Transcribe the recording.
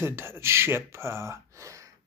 Ship.